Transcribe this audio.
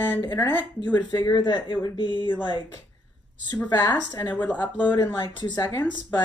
Internet, you would figure that it would be like super fast and it would upload in like 2 seconds, but